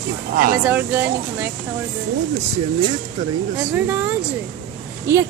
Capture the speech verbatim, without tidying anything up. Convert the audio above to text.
Ah, É, mas é orgânico, né? Que tá orgânico. Foda-se, é néctar ainda É assim. verdade. E aqui